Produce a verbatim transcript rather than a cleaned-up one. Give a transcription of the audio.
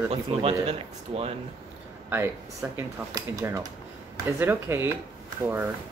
Let's move on to the next one. Alright, second topic in general. Is it okay for